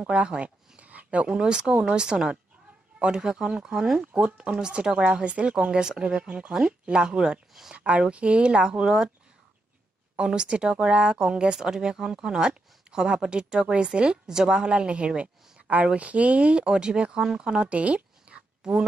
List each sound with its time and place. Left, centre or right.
0.0 s speech: centre
4.1 s speech: centre
7.7 s speech: right
10.1 s speech: centre